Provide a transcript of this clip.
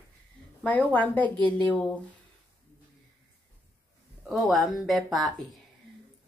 Ma yo wa mbe gele o. O wa mbe pa e.